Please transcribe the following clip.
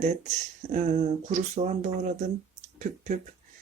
Adet kuru soğan doğradım. Küp küp.